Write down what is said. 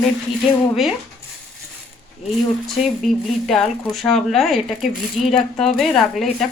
পিঠে হবে। এই হচ্ছে বিবলির ডাল, খোসা আমলা, এটাকে ভিজিয়ে রাখতে হবে, রাখলে এটা।